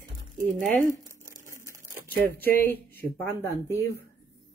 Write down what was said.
Inel, cercei și pandantiv.